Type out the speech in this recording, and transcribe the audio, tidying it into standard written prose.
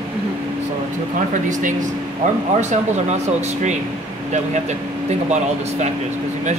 So to account for these things, our samples are not so extreme that we have to think about all these factors, because we measure.